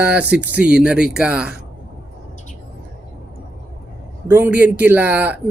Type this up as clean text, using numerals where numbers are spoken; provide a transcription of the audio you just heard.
14 นาฬิกา โรงเรียนกีฬา